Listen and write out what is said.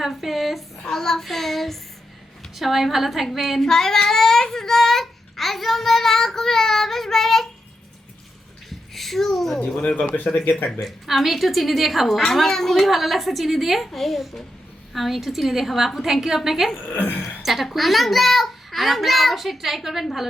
হাফেজ। আল্লাহ হাফেজ। সবাই ভালো থাকবেন। সবাই ভালো থাকবেন। আর সুন্দর থাকবেন। হাফেজ, বাই বাই। জীবনের গল্পের সাথে কে থাকবে? আমি একটু চিনি দিয়ে খাবো, আমার খুবই ভালো লাগছে চিনি দিয়ে। আমি একটু চিনি দিয়ে খাবো। আপু, thank you আপনাকে, চাটা খুবই সুন্দর। আর আপনারা অবশ্যই ট্রাই করবেন, ভালো।